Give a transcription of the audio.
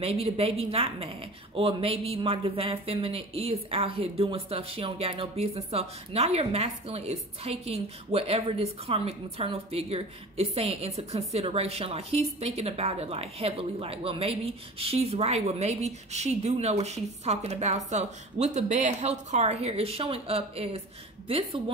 Maybe the baby not mad, or maybe my divine feminine is out here doing stuff she don't got no business. So now your masculine is taking whatever this karmic maternal figure is saying into consideration. Like he's thinking about it like heavily, like, well, maybe she's right. Well, maybe she do know what she's talking about. So with the bad health card here, it's showing up as this